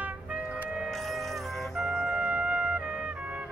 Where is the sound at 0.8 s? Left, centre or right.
Centre.